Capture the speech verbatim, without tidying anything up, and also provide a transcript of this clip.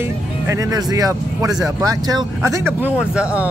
And then there's the, uh, what is that, blacktail? I think the blue one's the, um,